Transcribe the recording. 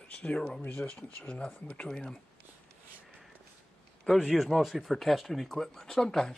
It's zero resistance. There's nothing between them. Those are used mostly for testing equipment, sometimes.